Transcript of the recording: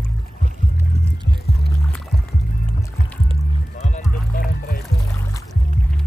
Baka nandun pa rin presyo.